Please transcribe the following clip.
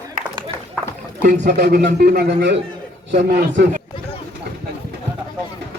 Kings Vattekkunnam team അംഗങ്ങൾ ഷമു.